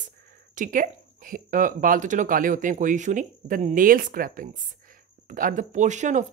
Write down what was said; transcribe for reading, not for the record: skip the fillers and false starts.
ठीक है, बाल तो चलो काले होते हैं, कोई इशू नहीं। The nail scrapings are the portion of